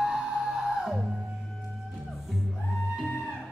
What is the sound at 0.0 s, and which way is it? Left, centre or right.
Music, centre.